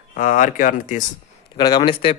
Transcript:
ఆర్కియార్నిథిస్. ఇక్కడ గమనిస్తే.